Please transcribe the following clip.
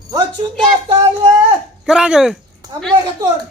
কেরা আগে? আমরা খাতুন।